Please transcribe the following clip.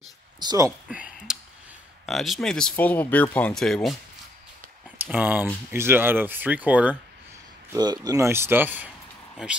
So, I just made this foldable beer pong table. Use it out of 3/4, the nice stuff. Actually,